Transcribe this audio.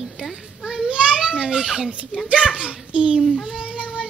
Una virgencita. Y.